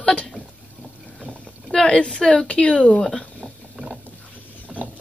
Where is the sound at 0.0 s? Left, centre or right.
Left.